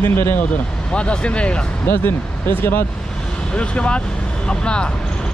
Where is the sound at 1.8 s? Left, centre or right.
Left.